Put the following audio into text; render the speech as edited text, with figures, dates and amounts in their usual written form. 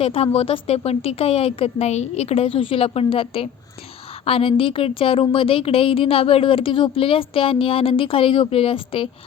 थांबवत असते, पण ती काही ऐकत नाही. इकडे सुशीला पण जाते. आनंदी इकडच्या रूममध्ये इकडे इरिना बेडवरती झोपलेली असते आणि आनंदी खाली झोपलेली असते.